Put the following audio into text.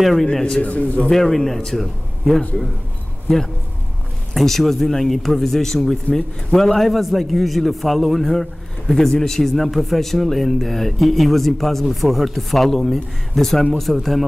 Very natural, very natural. Yeah. And she was doing like improvisation with me. Well, I was like usually following her because, you know, she's non-professional and it was impossible for her to follow me. That's why most of the time I